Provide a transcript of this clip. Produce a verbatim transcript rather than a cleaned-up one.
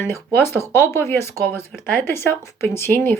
Послуг, обов'язково звертайтеся в пенсійний.